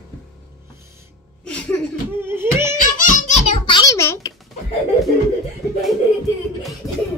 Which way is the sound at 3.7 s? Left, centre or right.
Centre.